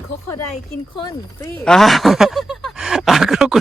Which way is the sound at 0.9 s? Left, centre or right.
Centre.